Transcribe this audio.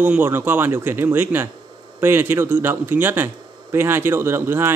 01 là qua bàn điều khiển TMX này. P là chế độ tự động thứ nhất này, P2 chế độ tự động thứ hai.